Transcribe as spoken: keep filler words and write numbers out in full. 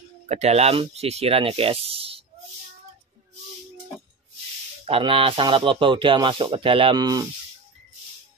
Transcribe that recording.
Ke dalam sisiran ya guys. Karena sang Ratu Lebah udah masuk ke dalam.